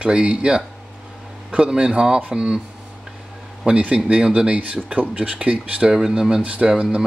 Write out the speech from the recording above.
Yeah, cut them in half, and when you think the underneath have cooked, just keep stirring them and stirring them.